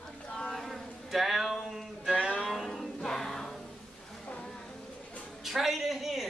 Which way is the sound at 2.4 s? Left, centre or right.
Centre.